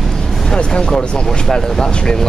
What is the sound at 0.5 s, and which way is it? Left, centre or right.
Music, centre.